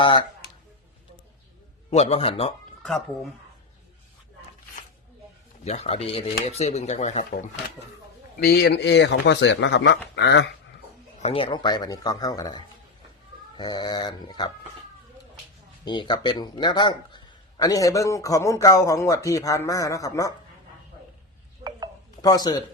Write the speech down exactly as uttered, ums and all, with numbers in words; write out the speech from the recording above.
งวดวังหันเนาะ ครับผม เดี๋ยวเอา ดี เอ็น เอ FC บึงจังมาครับผม ครับผม ดี เอ็น เอ ของพ่อเสิร์ชเนาะครับเนาะอ่ะเอาแยกลงไปแบบนี้กล้องเข้ากันนะแทนนี่ครับ นี่ก็เป็นแนวทาง อันนี้ให้เบิ้งข้อมูลเก่าของงวดที่ผ่านมาเนาะครับเนาะพ่อเสิร์ช